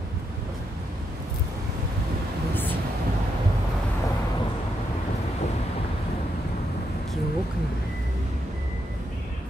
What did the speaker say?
Здесь такие окна.